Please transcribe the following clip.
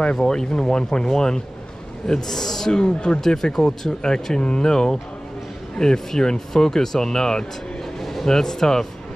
Or even 1.1, it's super difficult to actually know if you're in focus or not. That's tough.